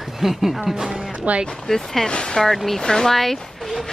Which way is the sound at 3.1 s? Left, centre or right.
Centre.